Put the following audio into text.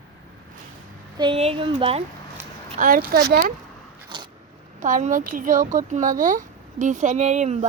Fenerim var. Arkadan parmak izi okutmalı bir fenerim var.